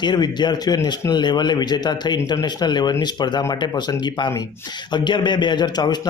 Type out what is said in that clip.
13 વિદ્યાર્થીઓએ નેશનલ લેવલે વિજેતા થઈ ઇન્ટરનેશનલ લેવલની સ્પર્ધા માટે પસંદગી પામી. 11/2/2024ના.